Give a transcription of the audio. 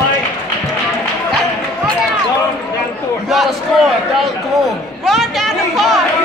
You gotta score. Come on. Run down the court.